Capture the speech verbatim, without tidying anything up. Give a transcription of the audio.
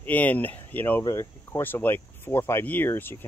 In, you know, over the course of like four or five years, you can